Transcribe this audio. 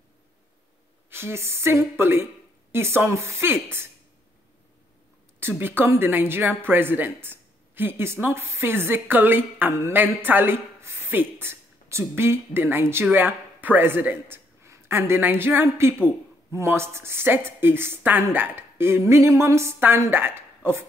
He simply is unfit to become the Nigerian president. He is not physically and mentally fit to be the Nigerian president. And the Nigerian people must set a standard, a minimum standard of